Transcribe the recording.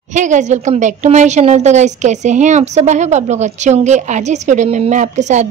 Hey guys, welcome back to my channel. तो guys कैसे हैं आप सब? I hope आप लोग अच्छे होंगे। आज इस वीडियो में मैं आपके साथ